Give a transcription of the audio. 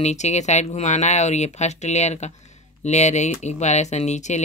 नीचे के साइड घुमाना है और ये फर्स्ट लेयर का लेयर एक बार ऐसा नीचे।